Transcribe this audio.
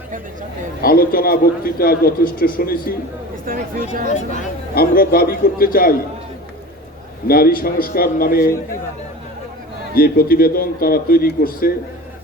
আলোচনা বক্তৃতা যথেষ্ট শুনেছি। আমরা দাবি করতে চাই, নারী সংস্কার নামে যে প্রতিবেদন তারা তৈরি করছে,